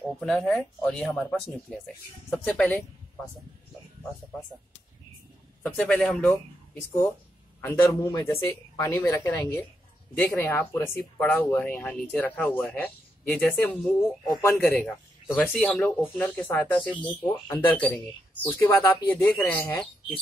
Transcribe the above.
Opener है और ये हमारे पास न्यूक्लियस है। सबसे पहले पासा पासा पासा, सबसे पहले हम लोग इसको अंदर मुंह में जैसे पानी में रखे रहेंगे, देख रहे हैं आप पूरा सीप पड़ा हुआ है, यहाँ नीचे रखा हुआ है। ये जैसे मुंह ओपन करेगा तो वैसे ही हम लोग ओपनर के सहायता से मुंह को अंदर करेंगे। उसके बाद आप ये देख रहे हैं।